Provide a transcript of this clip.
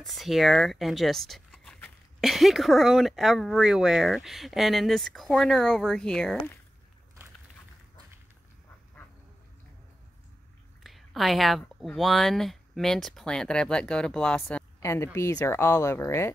It's here and just grown everywhere. And in this corner over here, I have one mint plant that I've let go to blossom, and the bees are all over it.